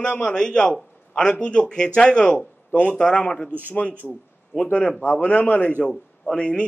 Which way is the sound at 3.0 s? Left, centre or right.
Centre.